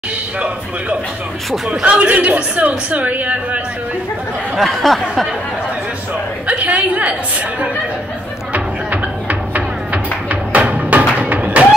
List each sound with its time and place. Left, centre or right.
1.7 s a man's voice: right
4.6 s speech: centre
6.4 s a woman's voice: right
8.5 s music: right
10.5 s a sound: right